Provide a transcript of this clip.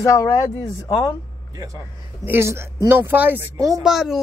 Already is on? Yes, on. Não faz um barulho.